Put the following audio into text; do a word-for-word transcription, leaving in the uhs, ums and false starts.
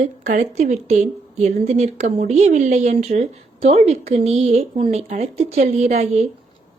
களைத்து விட்டேன், எழுந்து நிற்க முடியவில்லை என்று தோல்விக்கு நீயே உன்னை அழைத்துச் செல்கிறாயே.